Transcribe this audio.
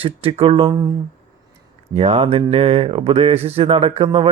ചുറ്റിക്കൊള്ളും. ഞാൻ നിന്നെ ഉപദേശിച്ച് നടക്കുന്ന.